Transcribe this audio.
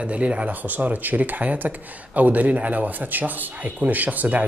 دليل على خسارة شريك حياتك، أو دليل على وفاة شخص، هيكون الشخص ده.